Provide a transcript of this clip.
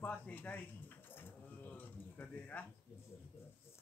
Să-i dai căderea.